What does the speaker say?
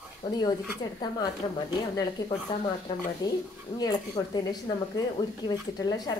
ഒന്ന് യോജിപ്പിച്ചെടുത്താൽ മാത്രം മതി, ഒന്ന് ഇളക്കി കൊടുത്താൽ മാത്രം മതി. ഇനി ഇളക്കി കൊടുത്തതിന് ശേഷം നമുക്ക് ഉരുക്കി വെച്ചിട്ടുള്ള